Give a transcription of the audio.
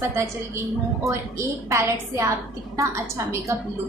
पता चल गई हूँ और एक पैलेट से आप कितना अच्छा मेकअप लुक।